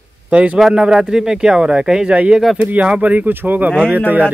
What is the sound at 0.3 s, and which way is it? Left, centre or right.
Speech, centre.